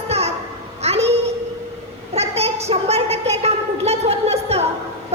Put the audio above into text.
असतात आणि प्रत्येक 100% काम कुठलंच होत नसतं.